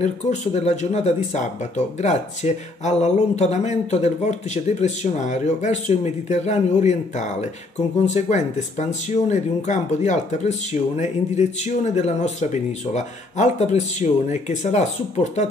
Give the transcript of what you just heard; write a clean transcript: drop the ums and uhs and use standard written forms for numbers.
Nel corso della giornata di sabato, grazie all'allontanamento del vortice depressionario verso il Mediterraneo orientale, con conseguente espansione di un campo di alta pressione in direzione della nostra penisola. Alta pressione che sarà supportata